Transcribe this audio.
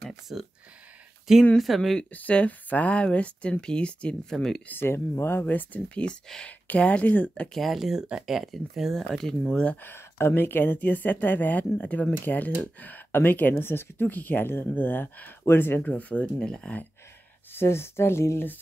Altid. Din famøse far, rest in peace. Din famøse mor, rest in peace. Kærlighed og kærlighed og er din fader og din moder. Om ikke andet, de har sat dig i verden, og det var med kærlighed. Om ikke andet, så skal du give kærligheden videre, uanset om du har fået den eller ej. Søster, lille.